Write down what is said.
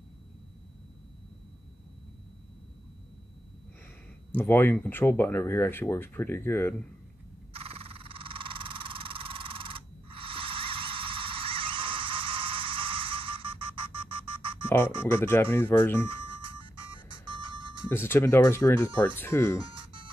The volume control button over here actually works pretty good. Oh, we got the Japanese version. This is Chip and Dale Rescue Rangers Part 2.